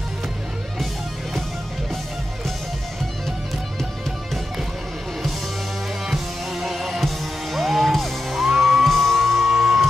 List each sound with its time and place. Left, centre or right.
6.0 s music: centre
8.8 s music: centre